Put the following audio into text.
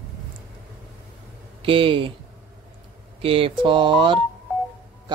K. K for.